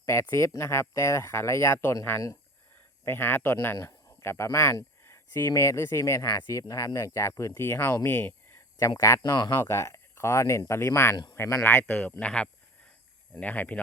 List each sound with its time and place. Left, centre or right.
0.0 s speech: left
3.1 s speech: left
8.0 s a sound: left
9.0 s speech: left
9.2 s speech: left
9.6 s speech: left